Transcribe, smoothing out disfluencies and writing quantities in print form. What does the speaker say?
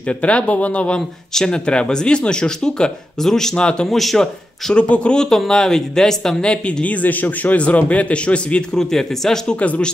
Треба воно вам чи не треба. Звісно, що штука зручна, тому що шурупокрутом навіть десь там не підлізе, щоб щось зробити, щось відкрутити. Ця штука зручна.